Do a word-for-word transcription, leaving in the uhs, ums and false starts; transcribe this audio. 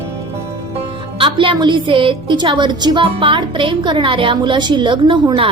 आपल्या मुलीचे तिच्यावर जीवापाड प्रेम करणाऱ्या मुलाशी लग्न होणार.